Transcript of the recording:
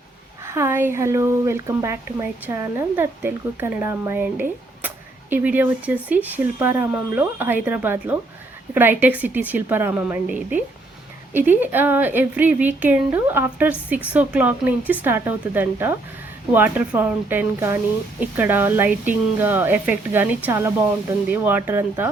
Hi, hello, welcome back to my channel the Telugu Kannada అమ్మాయి అండి. ఈ video వచ్చేసి శిల్పారామంలో, హైదరాబాద్లో, ఇక్కడ హైటెక్ సిటీ శిల్పారామం అండి. ఇది every weekend after 6 o'clock నుంచి స్టార్ట్ అవుతుందంట. వాటర్ ఫౌంటైన్ కానీ ఇక్కడ లైటింగ్ ఎఫెక్ట్ కానీ చాలా బాగుంటుంది వాటర్ అంతా.